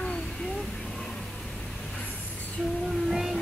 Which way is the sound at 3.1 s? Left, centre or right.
Centre.